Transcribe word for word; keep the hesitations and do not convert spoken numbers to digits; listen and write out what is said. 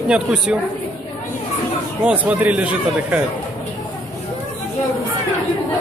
Не откусил. Вон, смотри, лежит, отдыхает.